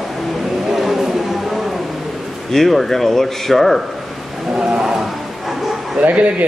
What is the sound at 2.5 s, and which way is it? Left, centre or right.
Speech, centre.